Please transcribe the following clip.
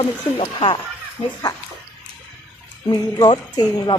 ไม่ขึ้นหรอกค่ะ นี่ค่ะ มีรถจริงเรา